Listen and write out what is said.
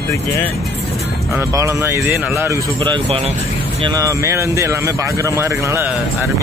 இருக்கேன். அந்த பாலம் தான் இது. நல்லா இருக்குது, சூப்பராக இருக்குது பாலம். ஏன்னா மேலேருந்து எல்லாமே பார்க்குற மாதிரி இருக்கனால அருமையாக.